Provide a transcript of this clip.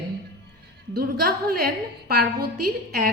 দুর্গা হলেন পার্বতীর এক।